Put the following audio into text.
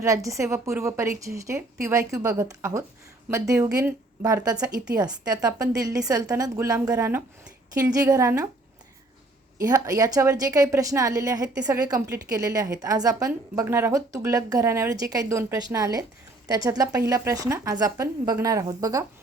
राज्यसेवा पूर्व परीक्षेचे PYQ बघत आहोत. मध्ययुगीन भारताचा इतिहास, त्यात आपण दिल्ली सल्तनत, गुलाम घराणं, खिलजी घराणं याच्यावर जे काही प्रश्न आलेले आहेत ते सगळे कंप्लीट केलेले आहेत. आज आपण बघणार आहोत तुगलक घराण्यावर जे काही दोन प्रश्न आलेत त्याच्यातला पहिला प्रश्न आज आपण बघणार आहोत. बघा.